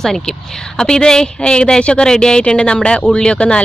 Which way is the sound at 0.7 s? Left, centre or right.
Left.